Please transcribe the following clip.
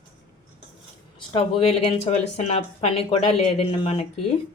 Stove వెలిగించవలసిన పని కూడా లేదండి మనకి.